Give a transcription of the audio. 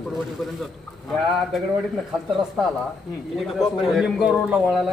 या दगडवाडीतनं खालचा रस्ता आला, निमगाव रोडला वळाला.